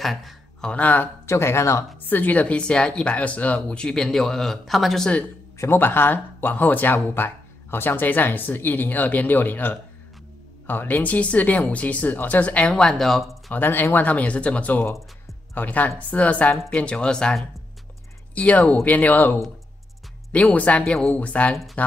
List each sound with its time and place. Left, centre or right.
0.0 s speech: centre
0.6 s speech: left
1.2 s speech: left
2.0 s speech: left
3.5 s speech: centre
5.6 s speech: left
12.7 s speech: centre
13.5 s speech: left
13.9 s speech: left
20.5 s speech: left